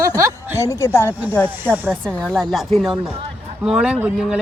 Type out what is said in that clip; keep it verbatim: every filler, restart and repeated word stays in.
എനിക്ക് തണുപ്പിന്റെ ഒറ്റ പ്രശ്നമുള്ളല്ല. പിന്നെ ഒന്ന്, മോളെയും കുഞ്ഞുങ്ങളെയും.